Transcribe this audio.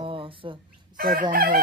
So then he'll.